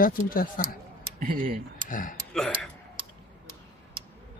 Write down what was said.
要做点啥？哎。